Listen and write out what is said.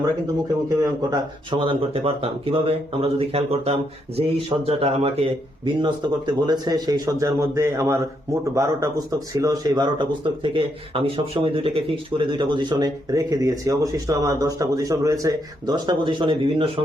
আমরা কিন্তু মুখে মুখে ওই অঙ্কটা সমাধান করতে পারতাম। কিভাবে? আমরা যদি খেয়াল করতাম যেই সজ্জাটা আমাকে বিন্যস্ত করতে বলেছে সেই সজ্জার মধ্যে আমার মোট 12টা পুস্তক ছিল। সেই 12টা পুস্তক থেকে আমি সবসময় দুইটাকে ফিক্সড করে দুইটা পজিশনে রেখে দিয়েছি। অবশিষ্ট আমার 10টা পজিশন রয়েছে। 10টা পজিশনে বিভিন্ন।